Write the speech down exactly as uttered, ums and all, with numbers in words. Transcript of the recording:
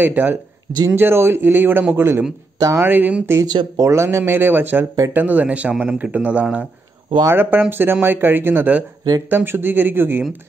ഏറ്റാൽ ginger oil ഇലയുടെ മുകളിലും താഴെയും തേച്ച് പൊള്ളലിന് മേലെ വച്ചാൽ പെട്ടെന്ന് തന്നെ ശമനം കിട്ടുന്നതാണ്. വാഴപ്പഴം സ്ഥിരമായി കഴിക്കുന്നത് രക്തം ശുദ്ധീകരിക്കുകയും.